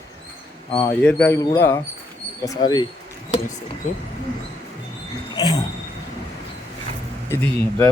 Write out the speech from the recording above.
Air బ్యాగులు కూడా ఒకసారి చూపిస్తాను. ఇది డ్రైవర్.